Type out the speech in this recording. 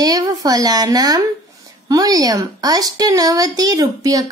सेवफलानां मूल्यम् 98 रूप्यकाणि।